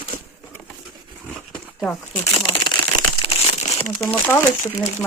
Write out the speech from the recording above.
Так, тут у нас ми замотали, щоб не.